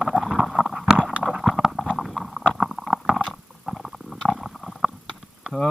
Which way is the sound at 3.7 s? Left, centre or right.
Centre.